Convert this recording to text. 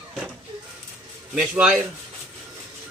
Mesh wire.